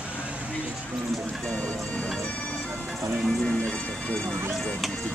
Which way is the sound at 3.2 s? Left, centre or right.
Centre.